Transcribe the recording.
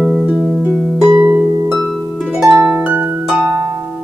(no speech)